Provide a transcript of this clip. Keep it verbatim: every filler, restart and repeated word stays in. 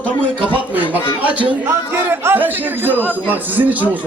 Ortamı kapatmayın bakın. Açın. Her şey güzel olsun. Bak sizin için olsun.